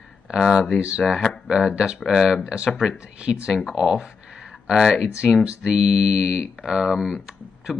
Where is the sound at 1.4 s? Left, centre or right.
Centre.